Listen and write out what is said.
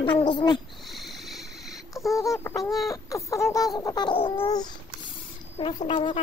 Bang Bisma. Ini deh pokoknya seru guys untuk hari ini. Masih banyak.